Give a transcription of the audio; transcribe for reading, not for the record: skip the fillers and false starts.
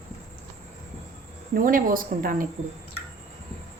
నూనె పోసుకుంటాను ఇప్పుడు.